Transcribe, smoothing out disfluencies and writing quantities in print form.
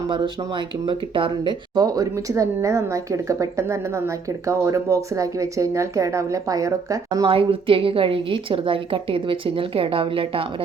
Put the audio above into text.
സാമ്പാർ കഷ്ണം വാങ്ങിക്കുമ്പോൾ കിട്ടാറുണ്ട്. അപ്പോൾ ഒരുമിച്ച് തന്നെ നന്നാക്കി എടുക്കുക, പെട്ടെന്ന് തന്നെ നന്നാക്കി എടുക്കുക. ഓരോ ബോക്സിലാക്കി വെച്ച് കഴിഞ്ഞാൽ കേടാവില്ല. പയറൊക്കെ നന്നായി വൃത്തിയാക്കി കഴുകി ചെറുതാക്കി കട്ട് ചെയ്ത് വെച്ച് കഴിഞ്ഞാൽ കേടാവില്ല കേട്ടോ. ഒരു